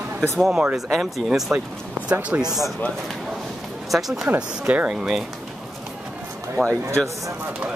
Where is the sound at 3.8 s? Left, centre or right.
Centre.